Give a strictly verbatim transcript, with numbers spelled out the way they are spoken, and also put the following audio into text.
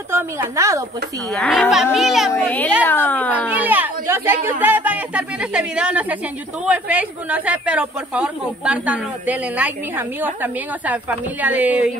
Todo mi ganado, pues sí. Mi familia, por cierto, mi familia. Yo sé que ustedes van a estar viendo este video, no sé si en YouTube o en Facebook, no sé, pero por favor compártanlo, denle like, mis amigos también, o sea, familia de